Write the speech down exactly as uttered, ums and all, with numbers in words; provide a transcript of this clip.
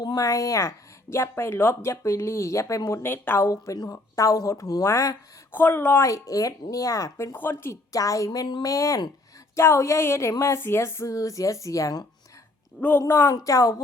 ใหม่อะอย่าไปหลบอย่าไปลี้อย่าไปมุดในเตาเป็นเตาหดหัว คนร้อยเอ็ดเนี่ย เป็นคนที่ใจแม่นๆ เจ้าอย่าเฮ็ดให้มาเสียชื่อเสียเสียง ลูกน้องเจ้า